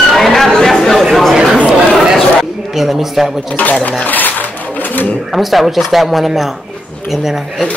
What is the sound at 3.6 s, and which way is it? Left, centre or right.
Speech, left.